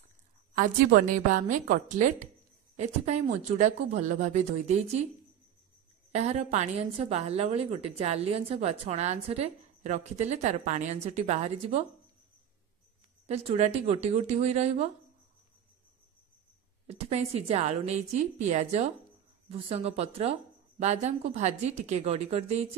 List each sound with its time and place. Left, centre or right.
0.6 s a woman's voice: right
6.1 s a woman's voice: right
13.3 s a woman's voice: right
16.8 s a woman's voice: right